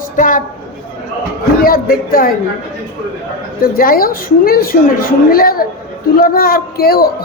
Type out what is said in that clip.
Star খুঁজে আর দেখতে হয়নি। তো যাই হোক, সুনীলের তুলনা আর কেউ।